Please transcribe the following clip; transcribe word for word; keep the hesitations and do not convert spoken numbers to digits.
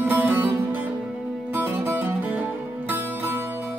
(no speech)